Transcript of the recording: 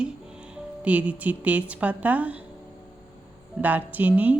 দিয়ে দিচ্ছি তেজপাতা, দারচিনি।